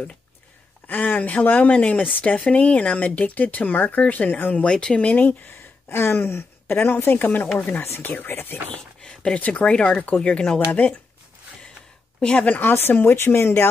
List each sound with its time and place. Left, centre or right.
0.8 s speech: left
4.6 s speech: centre
5.2 s a woman's voice: left
8.7 s a sound: centre
9.4 s speech: left
12.2 s speech: left
12.6 s a woman's voice: left